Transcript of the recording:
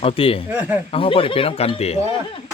เอาติเอาเฮาบ่ได้เป็นนำกันติ บ่